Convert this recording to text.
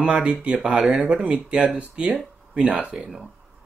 සම්මා දිට්ඨිය පහළ වෙනකොට මිත්‍යා දෘෂ්ටිය විනාශ වෙනවා.